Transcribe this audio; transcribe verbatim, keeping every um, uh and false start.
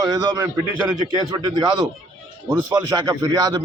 ఏదో మేము పిటిషన్ నుంచి కేసు పెట్టింది కాదు, మున్సిపల్ శాఖ ఫిర్యాదు.